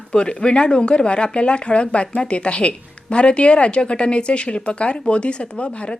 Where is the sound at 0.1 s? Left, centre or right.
Left.